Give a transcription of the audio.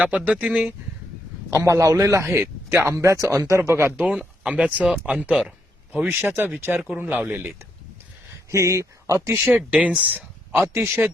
त्या पद्धतीने आंबा लावलेला आहे. त्या आंब्याचं अंतर बघा, दोन आंब्याचं अंतर भविष्याचा विचार करून लावलेले आहेत. ही अतिशय डेन्स, अतिशय.